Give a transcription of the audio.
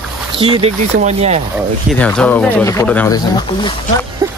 के देख्दैछु मैले यहाँ? के देखाउँछ? म तपाईँलाई फोटो देखाउँदैछु।